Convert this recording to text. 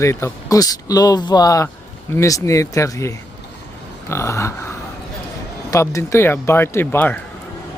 Rito. Kuslova Misni Terhi. Pub din to ya, bar to bar.